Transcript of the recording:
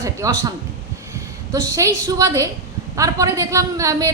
অশান্তি। তো সেই সুবাদে তারপরে দেখলাম মেয়ে।